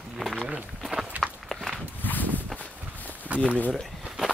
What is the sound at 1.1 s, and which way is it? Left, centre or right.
Walk, right.